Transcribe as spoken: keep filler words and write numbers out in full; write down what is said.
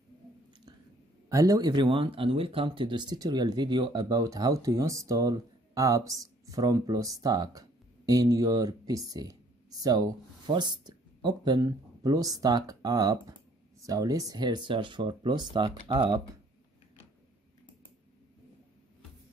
Hello everyone and welcome to this tutorial video about how to install apps from BlueStacks in your P C. So first open BlueStacks app. So let's here search for BlueStacks app.